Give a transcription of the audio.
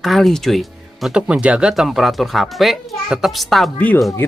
Kali cuy, untuk menjaga temperatur HP tetap stabil.